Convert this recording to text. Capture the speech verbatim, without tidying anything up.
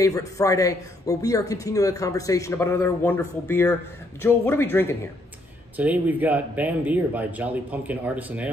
Favorite Friday, where we are continuing a conversation about another wonderful beer. Joel, what are we drinking here? Today we've got Bambeer by Jolly Pumpkin Artisan Ale.